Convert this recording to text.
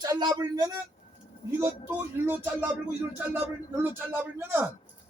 잘라버리면은 이것도 일로 잘라버리고 일로 잘라버리면은.